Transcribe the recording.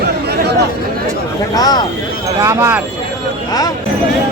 আমার। হ্যাঁ।